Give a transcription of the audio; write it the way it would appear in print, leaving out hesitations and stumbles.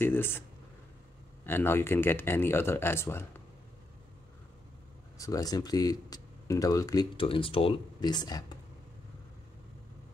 See this, and now you can get any other as well. So I simply double click to install this app.